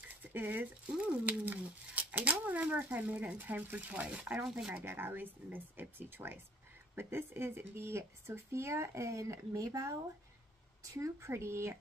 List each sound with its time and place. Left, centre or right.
0.2 s speech: right
4.5 s speech: centre
4.8 s speech: right